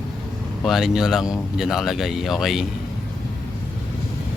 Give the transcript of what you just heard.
Kuhanin nyo lang dyan nakalagay, okay?